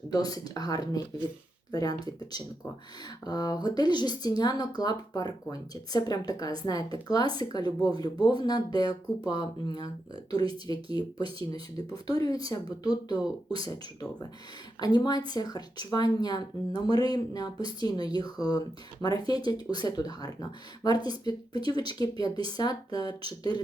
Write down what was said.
Досить гарний варіант відпочинку. Готель Жустіняно Клаб Парконті. Це прям така, знаєте, класика, любов любовна, де купа туристів, які постійно сюди повторюються, бо тут усе чудове. Анімація, харчування, номери, постійно їх марафетять, усе тут гарно. Вартість путівочки 54.